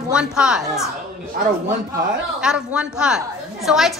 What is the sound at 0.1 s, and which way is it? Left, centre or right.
Speech, centre.